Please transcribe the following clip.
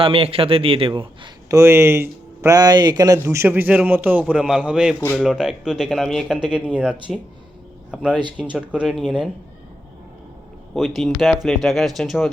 আমি একসাথে দিয়ে দেব। তো এই প্রায় এখানে 200 পিসের মতো উপরে মাল হবে। এই পুরো লটা একটু দেখেন, আমি এখান থেকে নিয়ে যাচ্ছি, আপনারা স্ক্রিনশট করে নিয়ে নেন। ওই তিনটা প্লেট রাখার স্ট্যান্ড সহ।